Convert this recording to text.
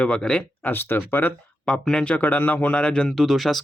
वगैरे असतं. परत पापण्यांच्या कडांना होणाऱ्या जंतुदोषास.